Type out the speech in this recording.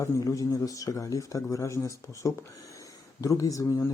Dawni ludzie nie dostrzegali w tak wyraźny sposób drugiej z wymienionych.